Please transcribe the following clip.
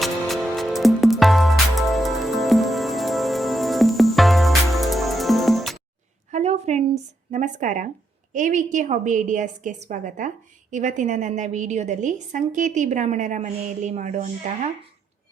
Hello friends, ನಮಸ್ಕಾರ. AVK hobby ಐಡಿಯಾಸ್ಗೆ ಸ್ವಾಗತ. ಇವತ್ತಿನ ನನ್ನ ವಿಡಿಯೋದಲ್ಲಿ ಸಂಕೇತಿ ಬ್ರಾಹ್ಮಣರ ಮನೆಯಲ್ಲಿ ಮಾಡುವಂತಹ.